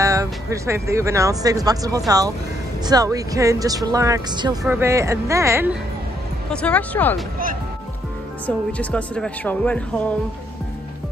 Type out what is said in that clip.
We're just waiting for the Uber now to take us back to the hotel so that we can just relax, chill for a bit, and then go to a restaurant. So we just got to the restaurant, we went home.